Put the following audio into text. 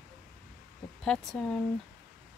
The pattern.